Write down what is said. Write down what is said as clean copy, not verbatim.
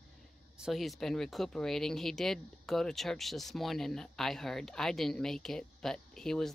So he's been recuperating. He did go to church this morning, I heard. I didn't make it, but he was